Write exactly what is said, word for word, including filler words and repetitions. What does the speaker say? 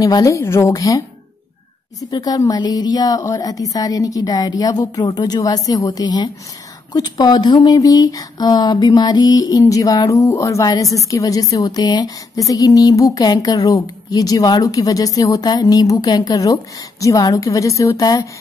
वाले रोग हैं। इसी प्रकार मलेरिया और अतिसार यानी कि डायरिया वो प्रोटोजोआ से होते हैं। कुछ पौधों में भी बीमारी इन जीवाणु और वायरसेस की वजह से होते हैं, जैसे कि नींबू कैंकर रोग, ये जीवाणु की वजह से होता है। नींबू कैंकर रोग जीवाणु की वजह से होता है।